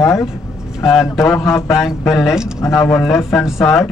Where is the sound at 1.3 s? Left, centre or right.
Left.